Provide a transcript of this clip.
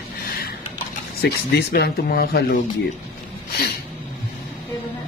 6 days pa lang ito mga kalugit.